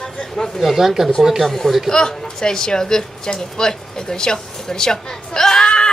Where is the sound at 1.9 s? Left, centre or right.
Left.